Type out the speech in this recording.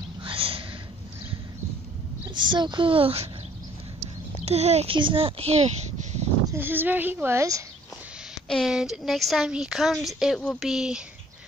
What? That's so cool. What the heck? He's not here. So this is where he was. And next time he comes, it will be.